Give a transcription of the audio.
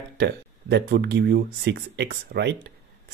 That would give you 6x, right?